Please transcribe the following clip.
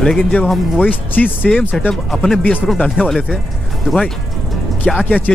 लेकिन जब हम वही चीज़ सेम सेटअप अपने BS4 में डालने वाले थे तो भाई क्या क्या चेंज।